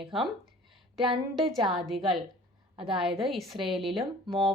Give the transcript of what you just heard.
രണ്ട് ജാതികൾ, അതായത് ഇസ്രയേലിലും.